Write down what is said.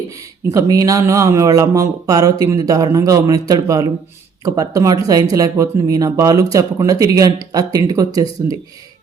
ఇంకా మీనాను ఆమె వాళ్ళ అమ్మ పార్వతి ముందు దారుణంగా అవమానిస్తాడు బాలు. ఇంకా భర్త మాటలు సహించలేకపోతుంది మీనా. బాలుకు చెప్పకుండా తిరిగి అత్తింటికి వచ్చేస్తుంది.